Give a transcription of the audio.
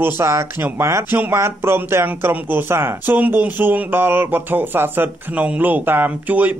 គ្រួសារខ្ញុំបាទព្រមទាំងក្រុមគ្រួសារសូមបួងសួងដល់វត្ថុស័ក្តិសិទ្ធិក្នុងលោកតាមជួយ។